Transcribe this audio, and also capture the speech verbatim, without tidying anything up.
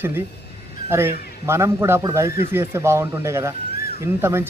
అరే మనం కూడా అప్పుడు బైపీసీ చేస్తే బాగుంటుండే కదా, ఇంత మంచి.